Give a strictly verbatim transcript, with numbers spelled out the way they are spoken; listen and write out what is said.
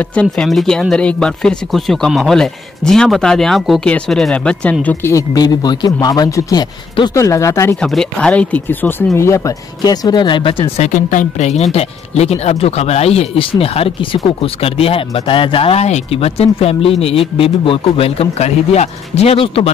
Bachchan family के अंदर एक बार फिर से खुशियों का माहौल है। जी हां, बता दें आपको कि ऐश्वर्या राय बच्चन जो कि एक बेबी बॉय की मां बन चुकी है। दोस्तों लगातार ही खबरें आ रही थी कि सोशल मीडिया पर कि Aishwarya Rai Bachchan second time pregnant है, लेकिन अब जो खबर आई है इसने हर किसी को खुश कर दिया है। बताया जा रहा है कि बच्चन फैमिली ने एक बेबी बॉय को welcome कर ही दिया। जी हाँ दोस्तों।